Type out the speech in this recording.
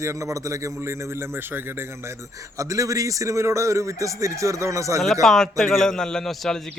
ചേട്ടന്റെ പടത്തിലൊക്കെ പുള്ളീനെ വില്ലൻ വേഷമൊക്കെ ആയിട്ടൊക്കെ കണ്ടായിരുന്നു. അതിലുപരി ഈ സിനിമയിലൂടെ ഒരു വ്യത്യസ്തം തിരിച്ചു വരുത്താൻ നല്ല പാട്ടുകൾ, നല്ല നൊസ്റ്റാളജിക്.